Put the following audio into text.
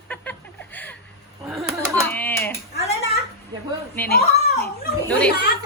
นี่ เอาเลยนะ อย่าเพิ่ง นี่นี่ดูดิ